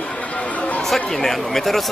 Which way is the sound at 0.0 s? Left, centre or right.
Left.